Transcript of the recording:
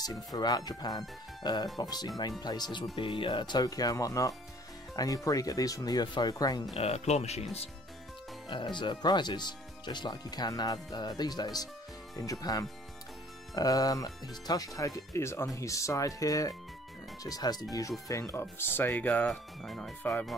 Throughout Japan. Obviously main places would be Tokyo and whatnot, and you probably get these from the UFO crane claw machines as prizes, just like you can now these days in Japan. His touch tag is on his side here. It just has the usual thing of Sega 995 and